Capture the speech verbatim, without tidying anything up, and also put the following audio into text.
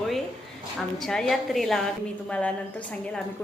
होय आमच्या यात्रेला. मी तुम्हाला नंतर सांगेल आम्ही.